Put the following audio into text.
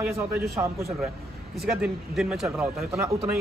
ऐसा होता है जो शाम को चल रहा है, किसी का दिन दिन में चल रहा होता है, उतना उतना ही।